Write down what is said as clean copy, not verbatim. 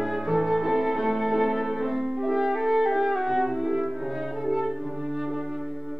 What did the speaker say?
(no speech)